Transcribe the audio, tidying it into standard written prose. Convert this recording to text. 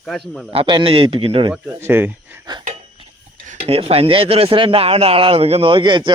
അപ്പൊ എന്നെ ജയിപ്പിക്കണ്ടോ? ശരി. ഈ പഞ്ചായത്ത് പ്രസിഡന്റ് ആവേണ്ട ആളാണ്, നിങ്ങൾ നോക്കി വെച്ചോ.